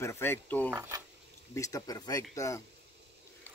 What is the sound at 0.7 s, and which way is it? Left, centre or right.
Speech, centre.